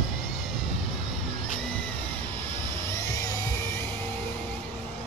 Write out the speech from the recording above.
(no speech)